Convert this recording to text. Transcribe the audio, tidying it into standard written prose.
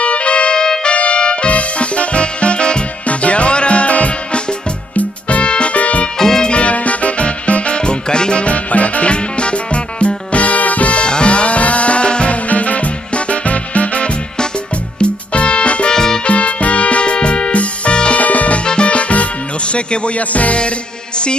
Y ahora, cumbia con cariño para ti. Ay. No sé qué voy a hacer sin